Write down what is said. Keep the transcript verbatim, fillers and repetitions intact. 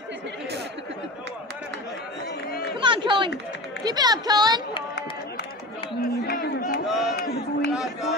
Come on, Cohen. Keep it up, Cohen. The record results for the boys.